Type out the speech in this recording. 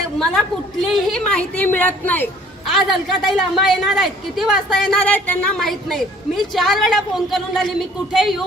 मला कुठलीही माहिती मिळत नाही. आज अलकाताई लांबा येणार आहेत, किती वाजता येणार आहेत त्यांना माहित नाही. मी चार वेळा फोन करून राहिली, मी कुठे येऊ?